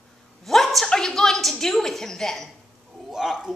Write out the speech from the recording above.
What are you going to do with him then?